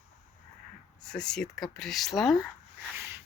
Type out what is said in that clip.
Сусідка прийшла.